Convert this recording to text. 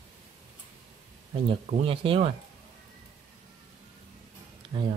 Cái nhật cũng nhỏ xíu à. Đây rồi.